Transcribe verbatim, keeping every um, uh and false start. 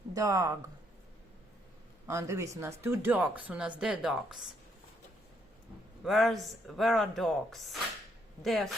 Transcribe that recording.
Dog. А, дивись, у нас two dogs. У нас де dogs? Where's, where are dogs? Де?